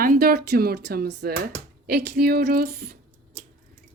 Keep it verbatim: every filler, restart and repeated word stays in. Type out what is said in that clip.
dört yumurtamızı ekliyoruz.